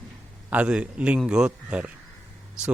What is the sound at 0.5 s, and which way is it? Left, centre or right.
Speech, centre.